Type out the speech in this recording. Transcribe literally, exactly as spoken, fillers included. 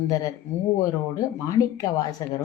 Sundarar மூவரோடு மாணிக்கவாசகரும்.